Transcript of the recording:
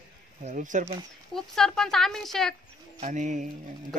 उपसरपंच? उपसरपंच आमीन शेख. आणि.